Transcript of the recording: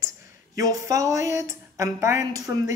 You're fired and banned from this.